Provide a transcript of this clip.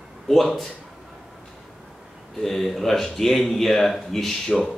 От рождения еще.